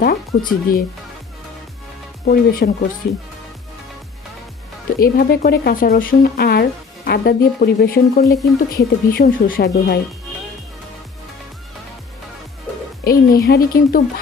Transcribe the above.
আদা কুচি দিয়ে পরিবেশন করছি। তো এভাবে করে কাঁচা রসুন আর আদা দিয়ে পরিবেশন করলে কিন্তু খেতে ভীষণ সুস্বাদু হয়। এই নেহারি কিন্তু।